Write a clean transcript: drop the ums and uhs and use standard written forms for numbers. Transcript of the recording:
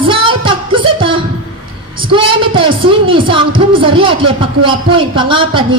Zau tak zeta square meter 23,809.52.